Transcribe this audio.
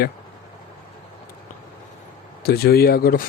તો જોઈએ આગળ.